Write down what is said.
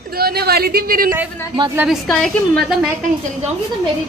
रोने वाली थी फिर मतलब इसका है कि मतलब मैं कहीं चली जाऊंगी तो मेरी।